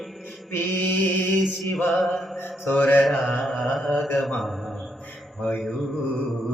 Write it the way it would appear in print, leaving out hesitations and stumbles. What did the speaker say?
വീശിവാ സ്വരരാഗമാ മയൂ.